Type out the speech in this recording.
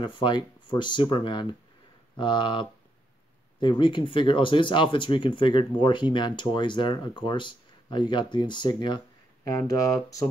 Fight for Superman. They reconfigured. Oh, so his outfit's reconfigured. More He-Man toys there, of course. You got the insignia and some.